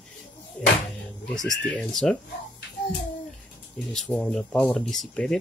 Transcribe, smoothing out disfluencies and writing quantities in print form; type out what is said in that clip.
And this is the answer. This is for the power dissipated.